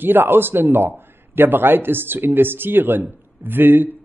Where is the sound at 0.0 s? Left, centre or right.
Right.